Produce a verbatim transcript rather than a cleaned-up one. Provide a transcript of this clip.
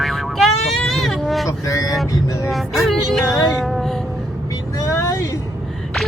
แก ตกใจไงหมีเนยหมีเนย หมีเนย